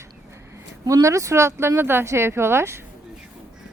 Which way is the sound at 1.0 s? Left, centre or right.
Right.